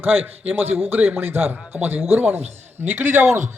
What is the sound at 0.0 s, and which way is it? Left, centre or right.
A man's voice, right.